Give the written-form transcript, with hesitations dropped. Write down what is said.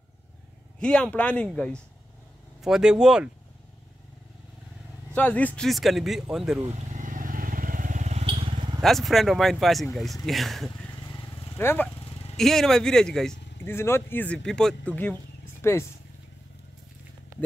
Here I'm planning, guys, for the wall, so as these trees can be on the road. That's a friend of mine passing, guys. Yeah. Remember, here in my village, guys, it is not easy people to give space.